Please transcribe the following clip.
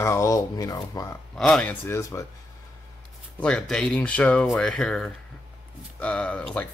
How old, you know, my audience is, but it was like a dating show where it was like